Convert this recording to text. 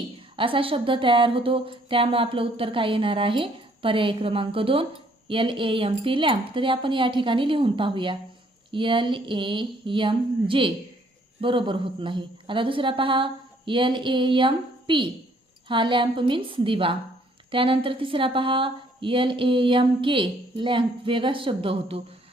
असा शब्द तयार होतो. त्यामुळे आपलं उत्तर काय येणार आहे? पर्याय क्रमांक 2, LAMP, lamp. तरी आपण या ठिकाणी लिहून पाहूया. LAMJ बरोबर होत नाही. आता दुसरा पहा, LAMP, हा लॅम्प मीन्स दिवा. त्यानंतर तिसरा पहा, LAMK, लँक, वेगळाच शब्द होतो.